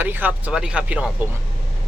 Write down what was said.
วัสดีครับ สวัสดีครับพี่น้องผม